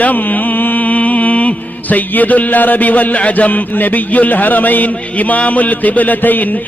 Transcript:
സയ്യിദുൽ അറബി വൽ അജം നബിയുൽ ഹറമൈൻ ഇമാമുൽ ഖിബ്ലതൈൻ.